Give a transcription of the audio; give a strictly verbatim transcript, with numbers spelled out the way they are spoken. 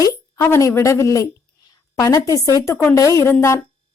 அவனை விடவில்லை. பணத்தை சேர்த்து கொண்டே இருந்தான்.